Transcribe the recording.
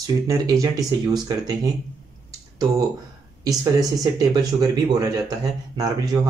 Sweetener agent इसे use करते हैं, तो इस वजह से इसे टेबल शुगर भी बोला जाता है। नॉर्मली जो